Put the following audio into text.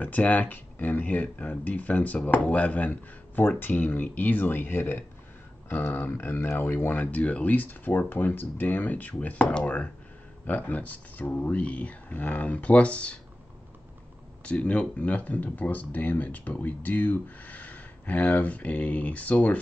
Attack and hit a defense of 11, 14. We easily hit it. And now we want to do at least 4 points of damage with our, and that's 3. Plus, two, nope, nothing to plus damage, but we do have a solar